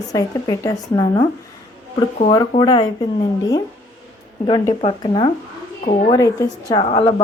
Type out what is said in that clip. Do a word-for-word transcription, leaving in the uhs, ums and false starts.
అయితే పెట్టేస్తున్నాను. ఇప్పుడు కూర కూడా అయిపోయిందండి. ఇటువంటి పక్కన కూర అయితే చాలా.